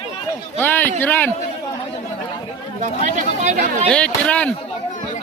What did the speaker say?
ओय किरण, ए किरण.